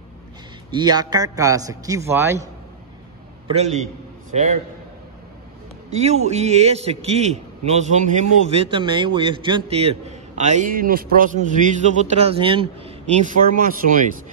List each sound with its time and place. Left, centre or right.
0.7 s a man's voice: centre
3.4 s a man's voice: centre
6.2 s a man's voice: centre